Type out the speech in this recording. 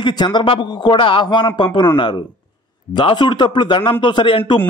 చంద్రబాబుకు కూడా ఆహ్వానం పంపనున్నారు. దాసుడి తప్పులు దండంతో సరి అంటూ.